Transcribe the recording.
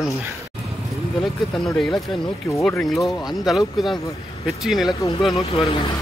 எந்த அளவுக்கு தன்னுடைய இலக்கை நோக்கி ஓடுறீங்களோ அந்த அளவுக்கு தான் வெற்றியின் இலக்கு உங்களை நோக்கி வருங்க.